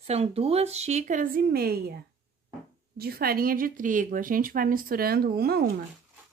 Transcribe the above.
São 2 xícaras e meia de farinha de trigo. A gente vai misturando uma a uma.